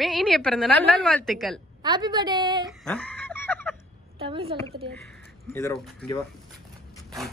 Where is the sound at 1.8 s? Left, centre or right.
Centre.